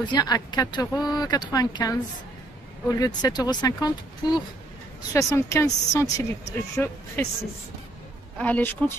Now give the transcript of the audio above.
Revient à 4,95 € au lieu de 7,50 € pour 75 centilitres, je précise. Allez, je continue.